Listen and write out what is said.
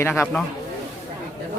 นะครับเนาะ